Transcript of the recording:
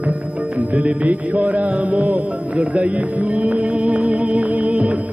دل بیچاره ما زرده تو.